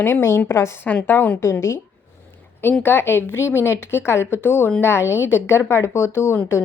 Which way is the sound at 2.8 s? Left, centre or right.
Left.